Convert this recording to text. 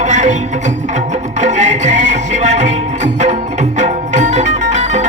Bhavani, Jai Jai Shivaji.